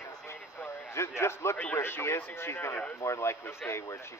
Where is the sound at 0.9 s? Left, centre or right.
Left.